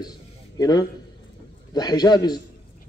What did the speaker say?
You know, the hijab is